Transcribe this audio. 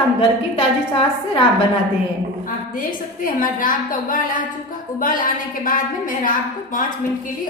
हम घर की ताजी छाछ से राब बनाते हैं। आप देख सकते हैं हमारे राब का उबाल आ चुका। उबाल आने के बाद में मैं राब को 5 मिनट के लिए।